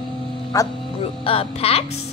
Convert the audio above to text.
Packs.